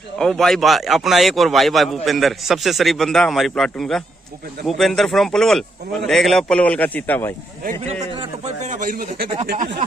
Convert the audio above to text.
और भाई अपना एक और भाई, भाई भूपेंद्र, सबसे शरीफ बंदा हमारी प्लाटून का, भूपेंद्र फ्रॉम पलवल। देख लो पलवल का चीता भाई।